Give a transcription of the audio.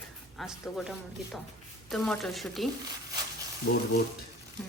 আস্ত গোটা মুরগি তো। তো মটরশুঁটি। বুট বুট।